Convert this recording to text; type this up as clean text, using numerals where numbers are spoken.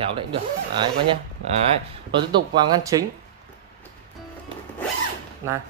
Đấy được. Đấy các nhé. Đấy. Rồi tiếp tục vào ngăn chính. Này.